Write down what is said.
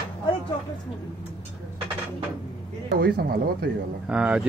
और एक chocolate smoothie. वही संभाला हुआ था ये वाला। हाँ।